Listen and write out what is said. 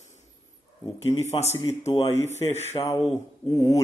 O que me facilitou aí fechar o.